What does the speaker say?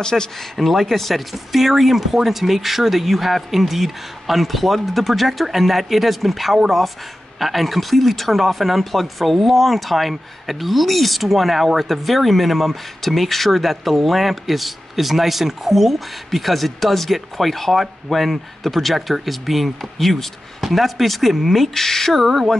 And like I said, it's very important to make sure that you have indeed unplugged the projector and that it has been powered off and completely turned off and unplugged for a long time, at least 1 hour at the very minimum, to make sure that the lamp is nice and cool, because it does get quite hot when the projector is being used. And that's basically it. Make sure, once